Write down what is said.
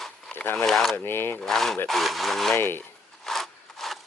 แต่ถ้าไม่ล้างแบบนี้ล้างแบบอื่นมันไม่